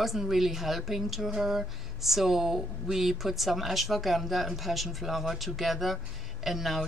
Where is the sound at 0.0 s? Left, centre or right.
Centre.